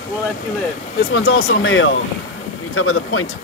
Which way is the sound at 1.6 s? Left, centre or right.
Left.